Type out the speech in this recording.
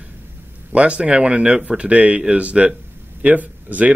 Last thing I want to note for today is that if zeta